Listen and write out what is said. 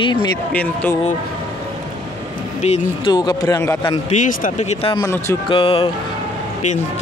Pintu keberangkatan bis, tapi kita menuju ke pintu.